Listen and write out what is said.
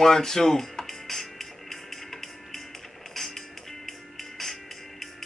1, 2.